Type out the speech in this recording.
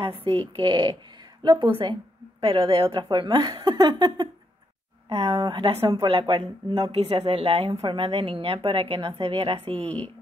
Así que lo puse, pero de otra forma. Razón por la cual no quise hacerla en forma de niña, para que no se viera así.